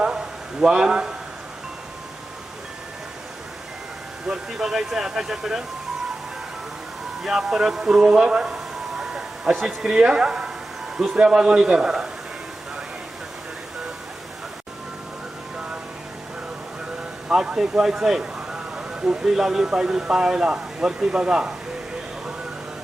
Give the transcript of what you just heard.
1. वरती बघायचं आहे आकाशाकडं. या परत पूर्ववत. अशीच क्रिया दुसऱ्या बाजूनी करा. हात टेकवायचंय, कोपरी लागली पाहिजे पायाला. वरती बघा.